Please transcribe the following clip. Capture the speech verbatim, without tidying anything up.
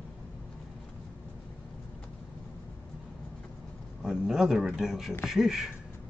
Another redemption. Sheesh.